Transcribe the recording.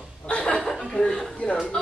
Okay? You know.